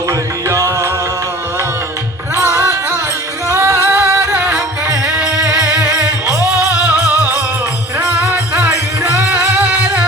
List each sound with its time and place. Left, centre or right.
0.4 s music: right
2.3 s music: right
4.5 s music: centre